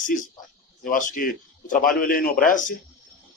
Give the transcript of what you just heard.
Pai. Eu acho que o trabalho ele enobrece.